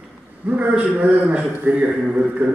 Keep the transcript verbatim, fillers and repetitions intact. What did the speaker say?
Ну, короче говоря, значит, приехали в этот.